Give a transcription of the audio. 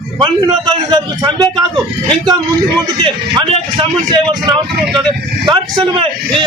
12వ తారీఖు జరుగు సమ్మె కాదు, ఇంకా ముందు ముందుకి అనేక సమ్మెలు చేయవలసిన అవసరం ఉంటుంది. తక్షణమే ఈ